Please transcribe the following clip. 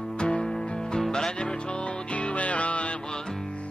But I never told you where I was.